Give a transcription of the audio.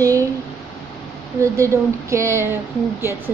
They don't care who gets.